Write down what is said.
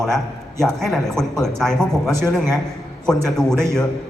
แล้วอยากให้หลาย ๆ คนเปิดใจ เพราะผมก็เชื่อเรื่องนี้คนจะดูได้เยอะ